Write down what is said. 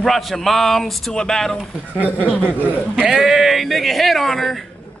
Brought your moms to a battle. Hey, nigga hit on her.